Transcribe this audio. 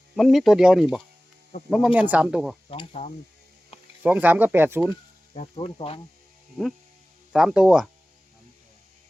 มันมีตัวเดียวนี่บ่ มันบ่แม่นสามตัวบ่ 23 23 กับ 80 802 สามตัว สามตัว